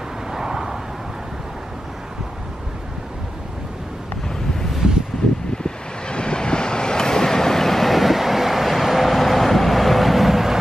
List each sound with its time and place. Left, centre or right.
0.3 s vehicle: centre
5.6 s vehicle: left; by 10.6 s centre